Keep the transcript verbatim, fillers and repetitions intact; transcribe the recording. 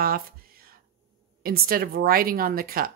Off instead of writing on the cup.